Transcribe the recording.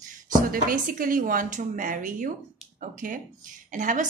So they basically want to marry you, okay, and have a